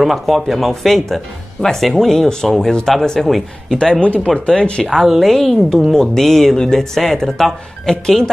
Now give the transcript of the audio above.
Uma cópia mal feita, vai ser ruim o som, o resultado vai ser ruim. Então é muito importante, além do modelo e etc tal, é quem tá